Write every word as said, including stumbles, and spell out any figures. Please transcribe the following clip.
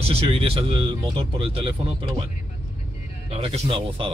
No sé si oiréis el motor por el teléfono, pero bueno, la verdad que es una gozada.